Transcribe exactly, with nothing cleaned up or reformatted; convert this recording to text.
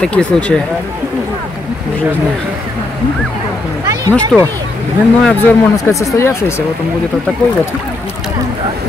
Такие случаи в жизни. Ну что, дневной обзор, можно сказать, состоявшийся. Вот он будет вот такой вот.